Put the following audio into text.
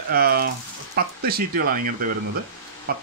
10 ഷീറ്റുകളാണ് ഇങ്ങനത്തെ വരുന്നത്. 10.